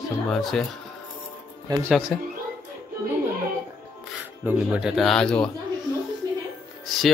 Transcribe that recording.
સંભાર છે. એનું શાક છે ડુંગળી બટાટા. આ જો.